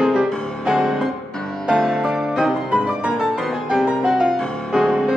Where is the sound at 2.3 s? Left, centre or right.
Centre.